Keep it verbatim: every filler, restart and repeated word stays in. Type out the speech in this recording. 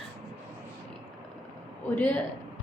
ഒരു.